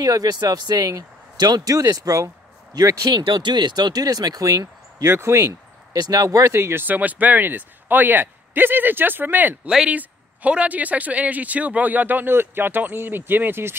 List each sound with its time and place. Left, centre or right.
0.0 s speech: right
5.0 s speech: right
6.0 s speech: right